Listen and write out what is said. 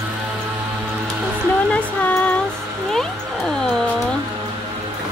It's Luna's house. Yeah.